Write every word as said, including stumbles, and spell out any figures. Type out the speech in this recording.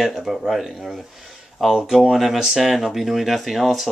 About writing. Or I'll go on M S N, I'll be doing nothing else.